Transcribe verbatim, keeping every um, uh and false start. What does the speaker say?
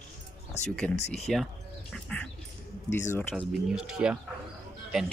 As you can see here, this is what has been used here and.